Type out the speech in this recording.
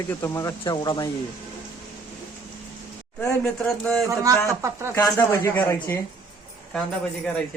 घेतो मग एवढा नाहीये. तर मित्रांनो, इथं कांदा भजी करायचे, कांदा भजी करायचे.